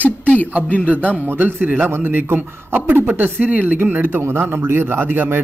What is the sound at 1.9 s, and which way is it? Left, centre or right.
A man's voice, right.